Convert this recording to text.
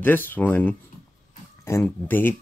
This one, and they